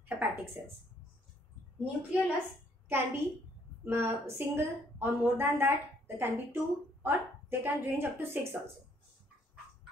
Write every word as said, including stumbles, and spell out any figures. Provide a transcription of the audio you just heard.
Hepatic cells. Nucleolus can be uh, single or more than that, there can be two or they can range up to six also.